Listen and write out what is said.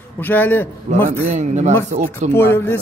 O'sha hali Bular ham eng nimasi, оптом. Qo'yib.